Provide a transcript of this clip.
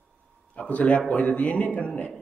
අකුසලයක් කොහෙද තියෙන්නේ? එතන නෑ.